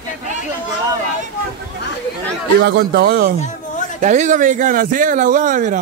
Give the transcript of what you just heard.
Iba con todo. ¿Te has visto, mexicana? Así es la jugada, mira.